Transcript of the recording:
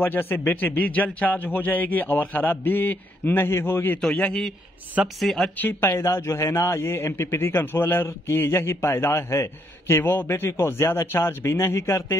वजह से बैटरी भी जल्द चार्ज हो जाएगी और ख़राब भी नहीं होगी। तो यही सबसे अच्छी फ़ायदा जो है ना ये MPPT controller की यही फ़ायदा है कि वो बैटरी को ज़्यादा चार्ज भी नहीं करते।